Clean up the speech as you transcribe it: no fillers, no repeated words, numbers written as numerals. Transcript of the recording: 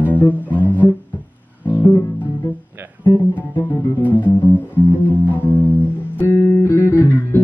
Yeah.